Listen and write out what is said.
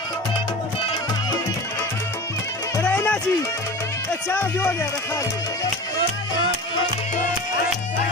अरे ना जी, ए चार दियो ले रखा।